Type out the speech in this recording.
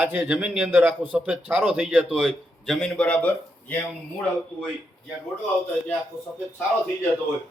આ છે જમીનની અંદર આખો સફેદ છારો થઈ જતો હોય, જમીન બરાબર જ્યાં મૂળ આવતું હોય, જ્યાં ડોડો આવતા હોય ત્યાં આખો સફેદ છારો થઈ જતો હોય.